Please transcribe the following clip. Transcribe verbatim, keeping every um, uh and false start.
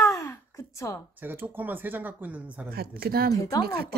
그쵸. 제가 조커만 세 장 갖고 있는 사람인데. 그 다음 높은 게 대단하다. 같은.